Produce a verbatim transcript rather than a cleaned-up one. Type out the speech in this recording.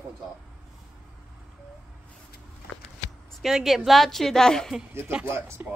On top. It's gonna get blotchy, Get the black, get the black spot.